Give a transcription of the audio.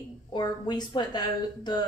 Or we split the